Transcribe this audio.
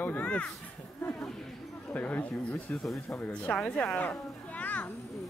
我觉得。这个又气说又抢那个。抢起来了。